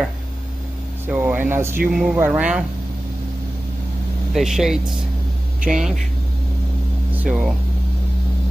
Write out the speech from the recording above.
So, and as you move around, the shades change. So.